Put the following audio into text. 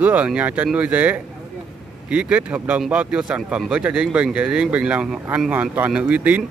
Cứ ở nhà chăn nuôi dế, ký kết hợp đồng bao tiêu sản phẩm với trại dế Anh Bình, trại dế Anh Bình làm ăn hoàn toàn là uy tín.